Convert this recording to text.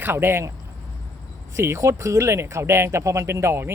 ขาวแดง สีโคตรพื้นเลยเนี่ยขาวแดงแต่พอมันเป็นดอกนี่